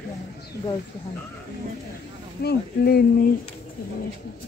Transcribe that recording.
Girls के, हाँ नहीं, प्लेन में ही।